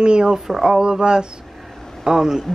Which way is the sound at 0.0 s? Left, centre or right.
Right.